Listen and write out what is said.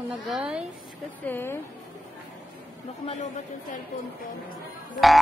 Na guys, kasi baka malubat yung cellphone ko.